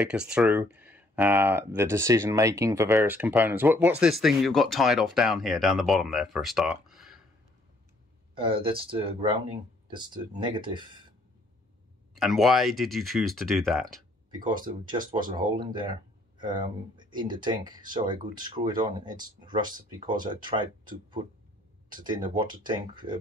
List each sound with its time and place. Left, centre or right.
0.0 s speech: centre
8.4 s speech: centre
12.2 s speech: centre
14.4 s speech: centre